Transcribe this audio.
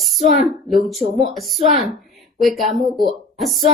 စွမ်းလုံခြုံမှုအစွမ်းကွယ်ကာမှုကိုအစွ